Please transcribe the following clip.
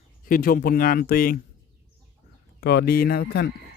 ชื่นชมผลงานตัวเอง ก็ดีนะทุกท่าน